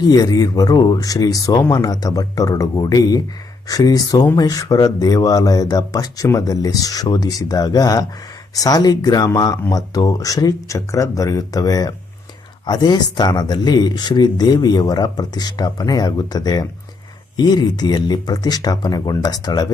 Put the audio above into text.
ಯೋಗಿಯರೀರ್ವರು ಶ್ರೀ ಸೋಮನಾಥ ಭಟ್ಟರೊಡಗೂಡಿ ಶ್ರೀ ಸೋಮೇಶ್ವರ ದೇವಾಲಯದ ಪಶ್ಚಿಮದಲ್ಲಿ ಶೋಧಿಸಿದಾಗ ಸಾಲಿಗ್ರಾಮ ಮತ್ತು ಶ್ರೀಚಕ್ರ ದೊರೆಯುತ್ತವೆ. ಅದೇ ಸ್ಥಾನದಲ್ಲಿ ಶ್ರೀ ದೇವಿಯವರ ಪ್ರತಿಷ್ಠಾಪನೆಯಾಗುತ್ತದೆ. ಈ ರೀತಿಯಲ್ಲಿ ಪ್ರತಿಷ್ಠಾಪನೆಗೊಂಡ ಸ್ಥಳವೇ.